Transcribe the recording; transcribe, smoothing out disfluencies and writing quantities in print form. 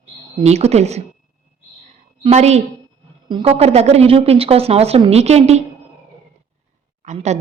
నీకు తెలుసు. మరి ఇంకొకరి దగ్గర నిరూపించుకోవాల్సిన అవసరం నీకేంటి? అంత